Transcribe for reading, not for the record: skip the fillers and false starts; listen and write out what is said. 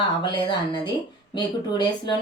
అవ్వలేదా అన్నది మీకు 2 డేస్లోనే.